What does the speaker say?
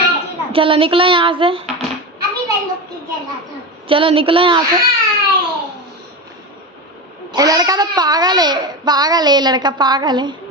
चलो निकलो यहाँ से, चलो निकलो यहाँ से। ये लड़का तो पागल है, पागल है ये लड़का, पागल है।